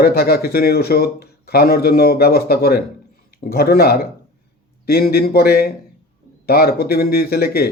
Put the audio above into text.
ঘরে থাকা খিঁচুনির ওষুধ খাওয়ানোর জন্য ব্যবস্থা করেন। ঘটনার 3 দিন পরে তার প্রতিবন্ধী ছেলেকে।